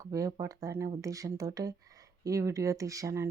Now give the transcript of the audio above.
ఉపయోగపడతాయనే ఉద్దేశంతో ఈ వీడియో తీశానండి.